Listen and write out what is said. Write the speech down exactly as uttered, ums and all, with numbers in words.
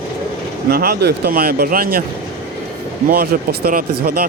Нагадую, хто має бажання, може постаратись вгадати.